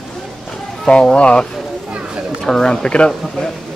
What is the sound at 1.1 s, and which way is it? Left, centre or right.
Speech, left.